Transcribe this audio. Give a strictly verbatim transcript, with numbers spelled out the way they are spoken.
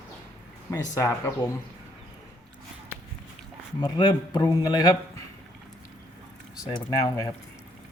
ไม่สาบครับผม มาเริ่มปรุงกันเลยครับ ใส่ผักนาวลงไปครับ